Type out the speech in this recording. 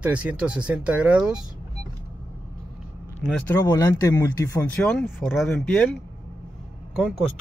360 grados. Nuestro volante multifunción forrado en piel con costura.